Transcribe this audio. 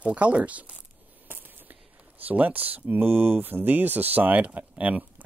Colors. So let's move these aside, and